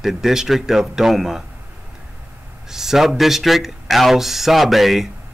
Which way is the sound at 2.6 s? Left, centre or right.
Centre.